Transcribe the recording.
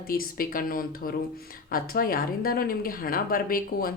ತೀರಿಸ್ಬೇಕನ್ನುವಂಥವ್ರು, ಅಥವಾ ಯಾರಿಂದನೂ ನಿಮಗೆ ಹಣ ಬರಬೇಕು.